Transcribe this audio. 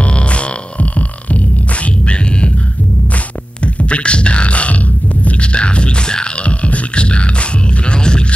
Deep in freestyler, freestyle, freestyler, freestyler, freestyle.